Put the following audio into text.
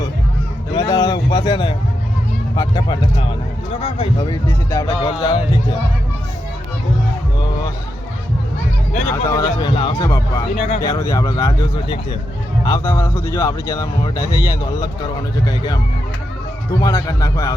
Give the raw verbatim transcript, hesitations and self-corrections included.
ઘણા દાડાના ઉપવાસ છે ને, ફાટતા ફાટતા ખાવાના. હવે ઇડલી સીધા આપણે ઘર જવાનું, ઠીક છે. તો આવતા વર્ષ વહેલા આવશે બાપ્પા, ત્યાર સુધી આપણે રાહ જોશું, ઠીક છે. આવતા વર્ષ સુધી જો આપણી ચેનલ મોનેટાઈઝ થઈ જાય ને તો અલગ કરવાનું છે કંઈક, એમ ધુમાડા કરી નાખવા.